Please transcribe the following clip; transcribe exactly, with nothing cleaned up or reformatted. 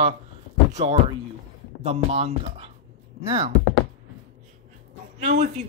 Joryu, the manga. Now, don't know if you